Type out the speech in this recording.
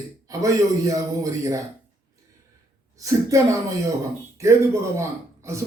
அவயோகியாகவும் வருகிறார். சித்த நாம யோகம். கேது பகவான்.